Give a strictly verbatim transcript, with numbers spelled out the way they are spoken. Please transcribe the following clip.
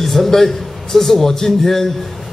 里程碑，这是我今天。